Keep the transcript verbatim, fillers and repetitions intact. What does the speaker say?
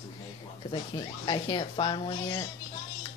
'Cause I can't, I can't find one yet.